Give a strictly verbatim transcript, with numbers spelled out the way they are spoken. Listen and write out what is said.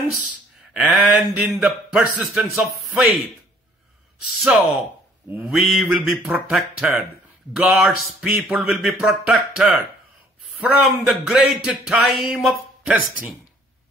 And in the persistence of faith. So we will be protected. God's people will be protected from the great time of testing.